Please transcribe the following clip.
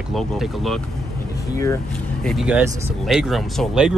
Logo. Take a look in here. Maybe you guys, it's a legroom. So legroom.